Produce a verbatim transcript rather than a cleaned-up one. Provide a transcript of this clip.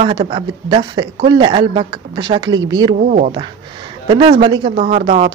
هتبقى بتدفئ كل قلبك بشكل كبير وواضح. بالنسبة ليك النهاردة.